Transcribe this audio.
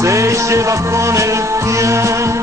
Se lleva con el tiempo.